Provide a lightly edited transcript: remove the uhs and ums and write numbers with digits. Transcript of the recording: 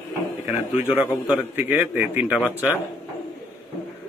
এখানে দুই জোড়া কবুতরের থেকে তিনটা বাচ্চা।